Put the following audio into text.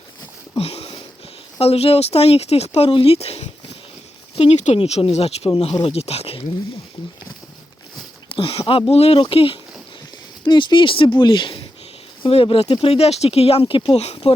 Але вже останніх тих пару літ то ніхто нічого не зачепив на городі так. А були роки, не вспієш цибулі вибрати. Прийдеш, тільки ямки по.